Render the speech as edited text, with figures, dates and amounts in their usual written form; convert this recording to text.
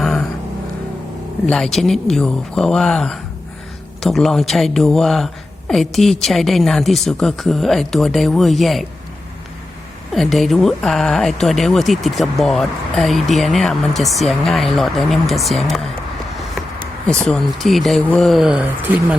หลายชนิดอยู่ เพราะว่า ทดลองใช้ดูว่าไอ้ที่ใช้ได้นานที่สุดก็คือไอ้ตัว driver แยก ไอ้ driver ไอ้ตัว driver ที่ติดกับบอร์ดไอเดียเนี่ยมันจะเสียง่ายหลอดไอ้นี่มันจะเสียง่าย ในส่วนที่ driver ที่มัน